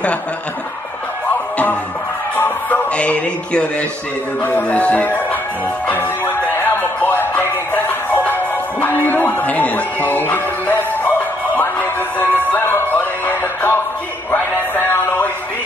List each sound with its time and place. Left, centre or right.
2.3 s music: left
4.4 s speech: left
5.9 s music: left